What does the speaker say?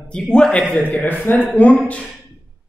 Die Uhr-App wird geöffnet und